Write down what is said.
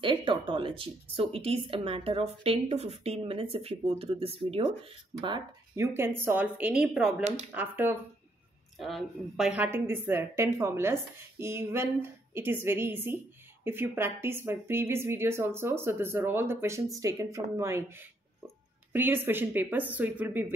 A tautology. So it is a matter of 10 to 15 minutes if you go through this video, but you can solve any problem after by hearting these 10 formulas. Even it is very easy if you practice my previous videos also. So those are all the questions taken from my previous question papers. So it will be